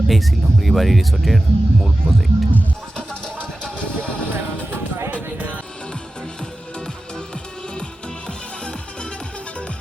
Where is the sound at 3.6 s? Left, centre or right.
Left.